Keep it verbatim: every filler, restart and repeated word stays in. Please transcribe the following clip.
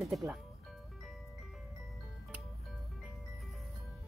எடுத்துக்கலாம்.